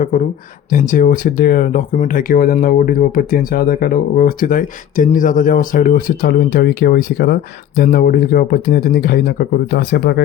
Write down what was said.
करू. ज्यांचे व्यवस्थित डॉक्युमेंट आहे किंवा ज्यांना वडील व पती यांचे आधार कार्ड व्यवस्थित आहे, त्यांनीच आता जेव्हा साईड व्यवस्थित चालू होईल त्यावेळी KYC करा. ज्यांना वडील किंवा पती नाही त्यांनी घाई नका करू. तर अशा प्रकारे.